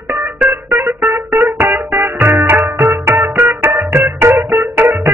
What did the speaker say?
(no speech)